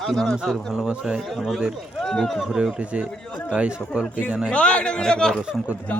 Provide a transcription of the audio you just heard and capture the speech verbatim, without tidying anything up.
মানুষের ভালোবাসায় আমাদের বুক ভরে উঠেছে, তাই সকলকে জানাই আরেকবার অসংখ্য ধন্যবাদ।